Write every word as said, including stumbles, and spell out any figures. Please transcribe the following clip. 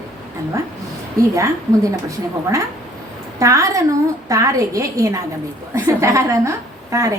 ಅಲ್ವಾ? ಈಗ ಮುಂದಿನ ಪ್ರಶ್ನೆಗೆ ಹೋಗೋಣ. ತಾರನು ತಾರೆಗೆ ಏನಾಗಬೇಕು? ತಾರನು ತಾರೆ.